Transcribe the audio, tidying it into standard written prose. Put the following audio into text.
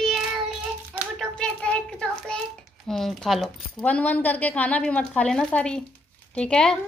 खा लो, one one करके खाना भी मत खा लेना सारी, ठीक है।